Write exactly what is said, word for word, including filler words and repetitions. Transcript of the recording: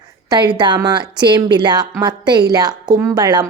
തഴുതാമ, ചേമ്പില, മത്തയില, കുമ്പളം.